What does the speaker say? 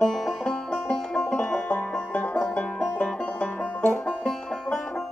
(no speech)